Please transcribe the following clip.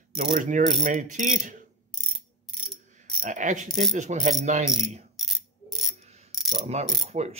Nowhere near as many teeth. I actually think this one had 90, but I'm not quite